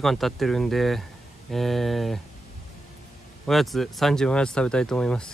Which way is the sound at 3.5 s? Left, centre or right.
Centre.